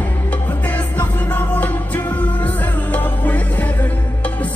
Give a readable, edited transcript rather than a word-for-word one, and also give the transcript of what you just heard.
But there's nothing I wouldn't do to settle up with heaven.